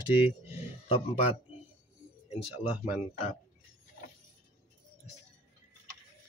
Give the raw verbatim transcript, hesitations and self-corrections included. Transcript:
Di top empat. Insya Allah mantap.